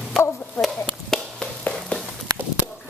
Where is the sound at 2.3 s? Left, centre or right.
Right.